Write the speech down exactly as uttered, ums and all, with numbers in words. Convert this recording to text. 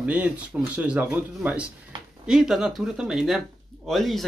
Promoções da Avon e tudo mais. E da Natura também, né? Olha isso.